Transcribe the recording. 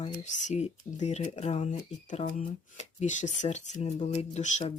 Всі дири, рани і травми. Більше серце не болить, душа.